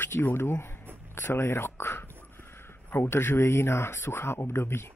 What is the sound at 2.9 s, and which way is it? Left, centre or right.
Speech, left.